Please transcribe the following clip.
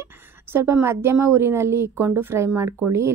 ಸ್ವಲ್ಪ ಮಧ್ಯಮ ಉರಿನಲ್ಲಿ ಇಕ್ಕೊಂಡು ಫ್ರೈ ಮಾಡ್ಕೊಳ್ಳಿ.